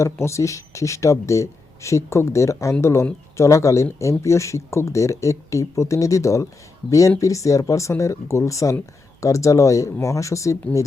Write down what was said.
২০২৫ খ্রিস্টাব্দে শিক্ষকদের আন্দোলন চলাকালীন এমপিও শিক্ষকদের একটি প্রতিনিধি দল বিএনপির চেয়ারপারসনের গুলশান কার্যালয়ে মহাসচিব।